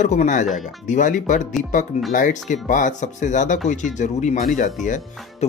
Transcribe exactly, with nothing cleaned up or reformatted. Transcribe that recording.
को मनाया जाएगा। दिवाली पर दीपक लाइट्स के बाद सबसे ज़्यादा कोई चीज़ ज़रूरी मानी जाती है तो।